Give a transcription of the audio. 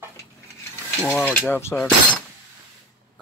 Wow, job site.